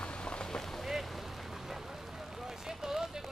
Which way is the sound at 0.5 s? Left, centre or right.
Centre.